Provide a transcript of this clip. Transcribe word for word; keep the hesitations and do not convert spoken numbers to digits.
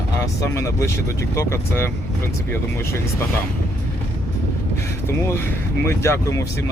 А саме найближче до Тіктока це, в принципі, я думаю, що Інстаграм. Тому ми дякуємо всім.